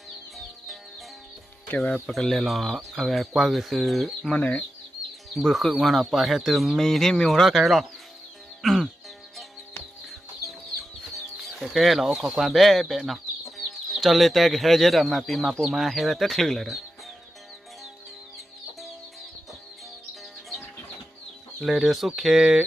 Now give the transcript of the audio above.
ကဲဝဲပကလဲၤလီၤ အဝဲကွၢ်ဂ့ၤသုမ့ၢ်န့ၣ် ဘုဃုာ်မးနီၤ ပှၤဟဲတုၤမံထံမံဟိထီၣ်ခဲလီၤ ခဲခဲလီၤ အိၣ်ခိးကွၢ်ဘဲဘဲနီၤ, ကၠီလ့တဲကဟဲက့ဒီး မၤပံၤမၤပိာ်မၤဟဲဝဲတချုးလၢၤဒီး လဲၤဒီးဆူခ့